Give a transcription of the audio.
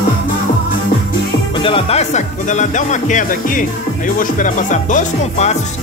Quando ela der uma queda aqui, aí eu vou esperar passar dois compassos.